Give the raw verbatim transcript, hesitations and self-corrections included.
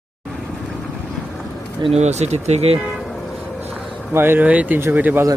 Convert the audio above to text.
University থেকে বাইরে হয়ে তিনশো ফিটে বাজার।